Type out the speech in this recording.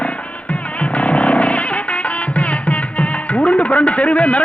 உருண்டு புரண்டு தெருவே.